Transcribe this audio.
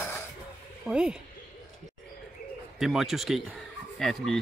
Ui. Det måtte jo ske, at vi